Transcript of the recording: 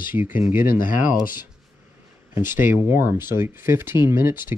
You can get in the house and stay warm. So 15 minutes to